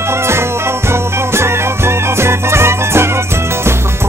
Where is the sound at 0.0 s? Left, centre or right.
Right.